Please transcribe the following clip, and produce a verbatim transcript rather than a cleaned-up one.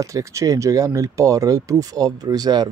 Altri exchange che hanno il P O R, il Proof of Reserve.